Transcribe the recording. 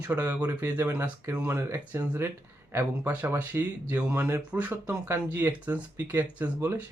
টাকা করে পেয়ে যাবেন আজকের ওমানের এক্সচেঞ্জ রেট। এবং পাশাপাশি যে ওমানের পুরুষোত্তম কাঞ্জি এক্সচেঞ্জ, পিকে এক্সচেঞ্জ বলে,